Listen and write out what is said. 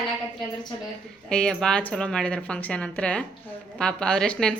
ಅಂದ್ರೆ ಚಲೋ ಇರ್ತಿತ್ತು. ಅಯ್ಯ, ಭಾಳ ಚಲೋ ಮಾಡಿದ್ರ ಫಂಕ್ಷನ್ ಅಂತ. ಪಾಪ ಅವ್ರೆಷ್ಟು ನೆನ್ಸ್.